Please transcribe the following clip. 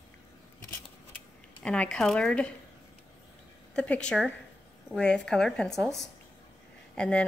And I colored the picture with colored pencils. And then